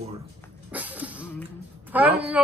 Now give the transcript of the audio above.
How do you know?